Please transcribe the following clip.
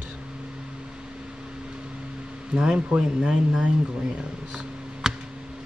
9.99 grams.